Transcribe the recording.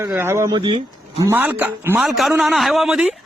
हवामध्ये. माल काढून आणा हायवामध्ये.